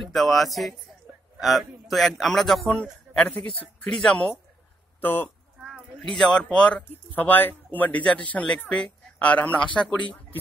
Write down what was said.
দেওয়া আছে। তো আমরা যখন এটা থেকে ফিরে যাবো, তো ফিরে যাওয়ার পর সবাই উমার ডিজার্টেশন লিখবে। আর আমরা আশা করি।